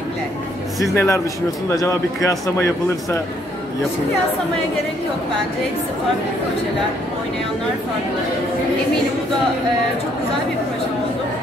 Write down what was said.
Siz neler düşünüyorsunuz? Acaba bir kıyaslama yapılırsa yapılır. Kıyaslamaya gerek yok bence. Hepsi farklı projeler, oynayanlar farklı. Eminim bu da çok güzel bir proje oldu.